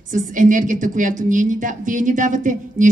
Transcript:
С енергията, която вие ни давате, ние